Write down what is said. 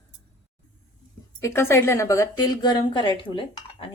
एका साईडला ना बघा तेल गरम करायला ठेवलंय आणि.